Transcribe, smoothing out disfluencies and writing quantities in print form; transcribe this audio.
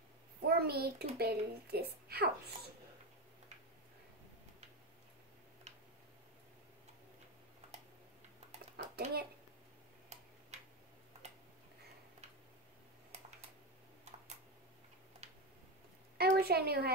For me to build this house. Oh, dang it. I wish I knew how.